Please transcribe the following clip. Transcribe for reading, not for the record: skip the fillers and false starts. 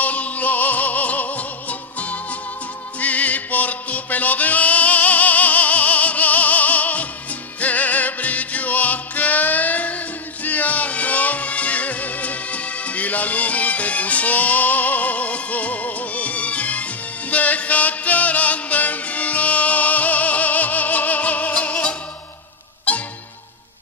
Dolor. Y por tu pelo de oro que brilló aquella noche y la luz de tus ojos de jacaranda en flor.